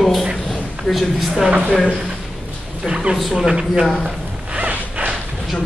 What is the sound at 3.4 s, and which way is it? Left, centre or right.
Speech, centre.